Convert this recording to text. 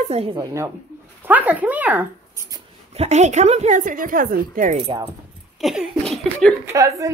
And he's like, nope. Tonka, come here. Hey, come up here and sit with your cousin. There you go. Give your cousin.